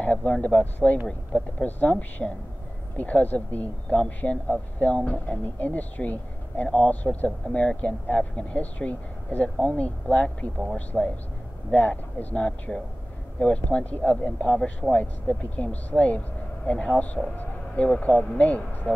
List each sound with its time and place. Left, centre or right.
0.0 s speech: left
10.9 s speech: centre
11.7 s speech: left
14.5 s speech: centre
18.7 s speech: left